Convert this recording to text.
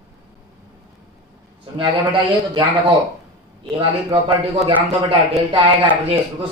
समझ आ गया बेटा ये? तो ध्यान रखो, ये वाली प्रॉपर्टी को ध्यान दो बेटा, डेल्टा आएगा ब्रजेश, बिल्कुल।